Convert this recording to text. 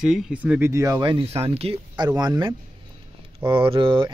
इसमें भी दिया हुआ है निसान की अरवान में। और।